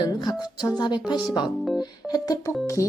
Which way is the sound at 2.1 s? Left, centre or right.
Left.